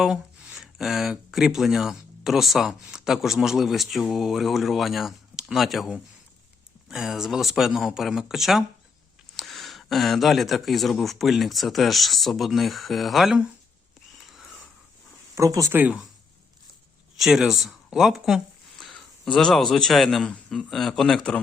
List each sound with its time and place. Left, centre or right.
0.0 s a sound: centre
1.3 s speech: centre
14.3 s wheeze: centre
15.4 s speech: right
17.2 s a sound: centre
19.5 s a man's voice: centre